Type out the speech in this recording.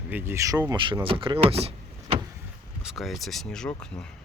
Відійшов, машина закрилась. Пускається сніжок. Ну,